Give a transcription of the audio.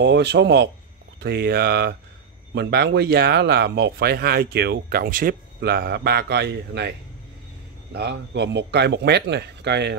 Số 1 thì mình bán với giá là 1,2 triệu cộng ship là 3 cây này. Đó, gồm một cây 1 mét này, cây.